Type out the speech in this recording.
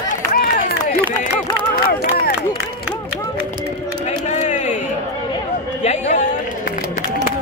You better run. Hey, hey. Yeah, yeah.